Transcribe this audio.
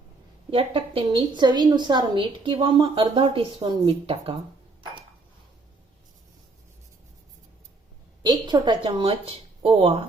यात टाकते मी चवीनुसार मीठ किंवा मग अर्धा टीस्पून मीठ टाका. 1 छोटा चम्मच ओवा.